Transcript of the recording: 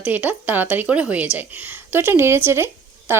এটা তাড়াতাড়ি করে হয়ে যায়। তো এটা নেড়ে চেড়ে।